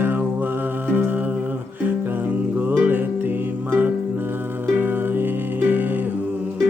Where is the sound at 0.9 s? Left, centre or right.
Right.